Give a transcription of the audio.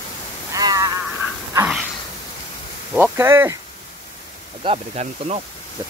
Okay. Aga, balikan tunok.